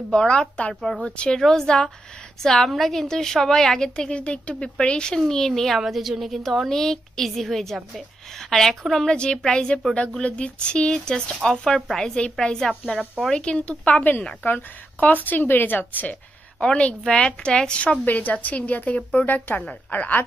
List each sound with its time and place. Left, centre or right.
0.1 s a woman's voice: centre
12.8 s a woman's voice: centre
13.3 s a woman's voice: centre
16.5 s a woman's voice: centre